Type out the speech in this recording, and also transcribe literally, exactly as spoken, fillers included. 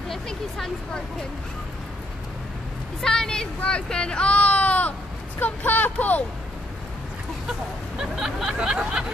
I think his hand's broken. His hand is broken. Oh, it's gone purple.